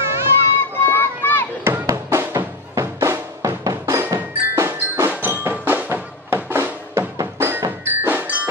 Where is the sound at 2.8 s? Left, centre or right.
Right.